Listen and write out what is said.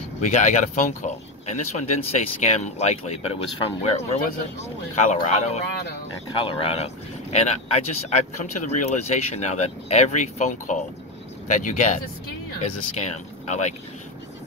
I got a phone call, and this one didn't say scam likely, but it was from where? Where was it? Colorado. Colorado. Yeah, Colorado. And I've come to the realization now that every phone call that you get is a scam. Is a scam. I like.